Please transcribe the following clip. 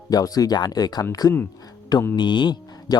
เหยาซือหยานเอ่ยคำขึ้น ตรงนี้เหยา